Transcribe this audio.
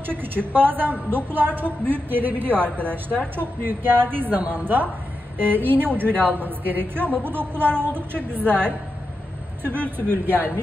Küçük. Bazen dokular çok büyük gelebiliyor arkadaşlar. Çok büyük geldiği zaman da iğne ucuyla almanız gerekiyor ama bu dokular oldukça güzel. Tübül tübül gelmiş.